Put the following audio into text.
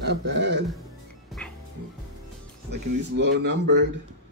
Not bad. Liking these low numbered.